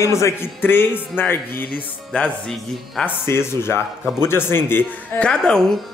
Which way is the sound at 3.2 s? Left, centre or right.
Left.